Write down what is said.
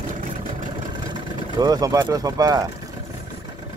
Terus pompa, terus pompa.